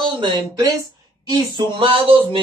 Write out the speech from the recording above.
Me den 3 y sumados me